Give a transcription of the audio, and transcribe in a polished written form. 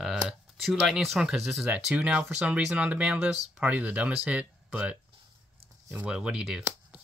2 Lightning Storm, because this is at 2 now for some reason on the ban list. Probably the dumbest hit, but what do you do?